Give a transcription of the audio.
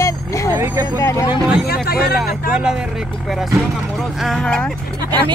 Ya vi que ponemos ahí una escuela de recuperación amorosa. Ajá.